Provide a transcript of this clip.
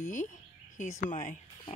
He's my.